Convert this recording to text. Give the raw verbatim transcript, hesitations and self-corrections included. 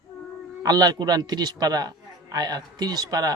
আল্লাহর কোরআন তিরিশ পারা, তিরিশ পারা।